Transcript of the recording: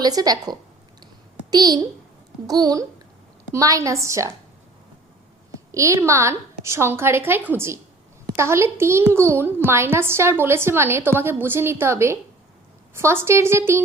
বলেছে দেখো, 3 গুণ -4 এর মান সংখ্যা রেখায় খুঁজি। তাহলে 3 গুণ -4 বলেছে মানে তোমাকে বুঝে নিতে হবে ফার্স্টের যে 3।